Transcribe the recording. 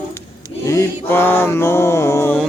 Ipanona.